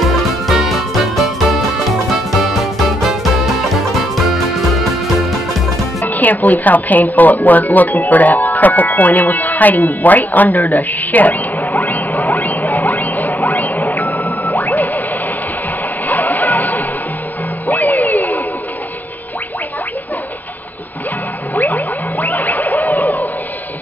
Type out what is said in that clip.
I can't believe how painful it was looking for that purple coin. It was hiding right under the ship.